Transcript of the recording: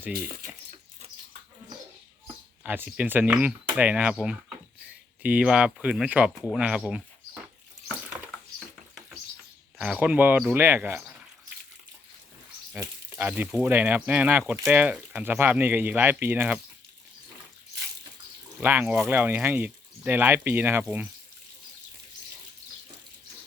สิ อาจสิเป็นสนิมได้นะครับผม ที่ว่าพื้นมันชอบผุนะครับผม ถ้าคนบ่ดูแลก็ อาจสิผุได้นะครับในอนาคตแต่คันสภาพนี่ก็อีกหลายปีนะครับ ล่างออกแล้วนี่ให้อีกได้หลายปีนะครับผม